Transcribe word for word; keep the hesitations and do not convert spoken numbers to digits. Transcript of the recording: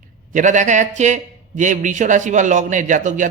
যেটা দেখা যাচ্ছে যে বৃষ রাশি বা লগ্নের জাতক।